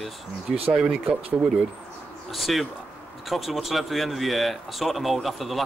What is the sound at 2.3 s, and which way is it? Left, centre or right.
Speech, centre.